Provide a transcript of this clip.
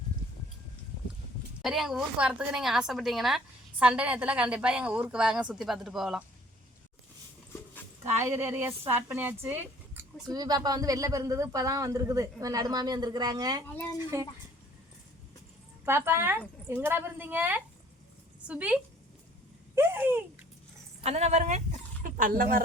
சரி, எங்கள் ஊருக்கு வரத்துக்கு நீங்கள் ஆசைப்பட்டீங்கன்னா சண்டே நேரத்தில் கண்டிப்பாக எங்கள் ஊருக்கு வாங்க, சுற்றி பார்த்துட்டு போகலாம். காய்கறி அரிய ஸ்டார்ட் பண்ணியாச்சு. சுமி பாப்பா வந்து வெளில பிறந்தது, இப்போ தான் வந்திருக்குது. இவன் நடுமாமி வந்திருக்கிறாங்க. பாப்பா எங்கடா பிறந்தீங்க? சுபி அண்ணனா பாருங்க, பல்ல.